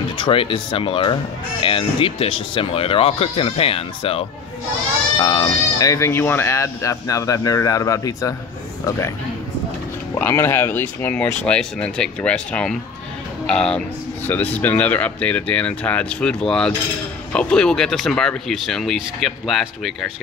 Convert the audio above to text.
Detroit is similar, and deep dish is similar. They're all cooked in a pan, so anything you want to add now that I've nerded out about pizza? Okay. Well, I'm going to have at least one more slice and then take the rest home. So this has been another update of Dan and Todd's food vlog. Hopefully we'll get to some barbecue soon. We skipped last week. Our